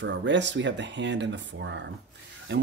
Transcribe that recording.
For a wrist, we have the hand and the forearm. And